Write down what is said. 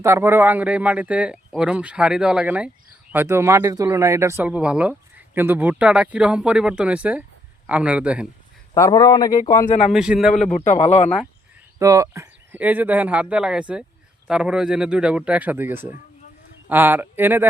তারপরেও আঙুর এই মাটিতে ওরম সারি দেওয়া লাগে নাই, হয়তো মাটির তুলনায় এটার স্বল্প ভালো, কিন্তু ভুট্টাটা কীরকম পরিবর্তন হয়েছে আপনারা দেখেন। তারপরে অনেকেই কন যে না মেশিন দেওয়া বলে ভুট্টা ভালো হয় না। তো এই যে দেখেন হাত দিয়ে লাগাইছে, তারপরে ওই যে দুইটা ভুট্টা একসাথে গেছে। আর এনে।